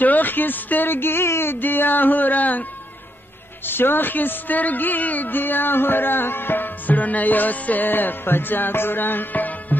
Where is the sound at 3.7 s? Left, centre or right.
Left.